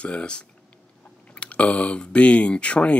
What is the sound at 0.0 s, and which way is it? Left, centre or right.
Speech, left.